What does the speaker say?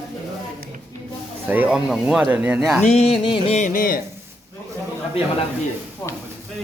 ใส่ออมหนองงัวเดี๋ยวนี้เนี่ย นี่นี่นี่นี่ พี่มานั่งพี่